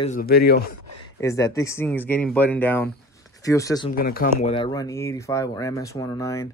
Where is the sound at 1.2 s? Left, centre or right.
Centre.